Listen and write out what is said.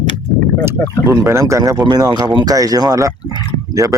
ลุ้นไปนำกันครับผมพี่น้องครับผม ใกล้สิฮอดแล้ว เดี๋ยวไป